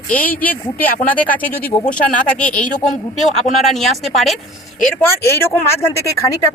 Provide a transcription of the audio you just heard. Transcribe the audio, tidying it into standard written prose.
এই যে ঘুঁটে, আপনাদের কাছে যদি গোবর সার না থাকে এই রকম ঘুঁটেও আপনারা নিয়ে আসতে পারেন। এরপর এই রকম মাঝখান থেকে খানিকটা।